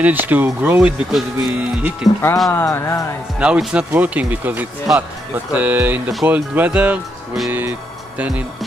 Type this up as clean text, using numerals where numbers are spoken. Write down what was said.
Managed to grow it because we heat it. Ah, nice. Now it's not working because it's hot, but in the cold weather we turn it.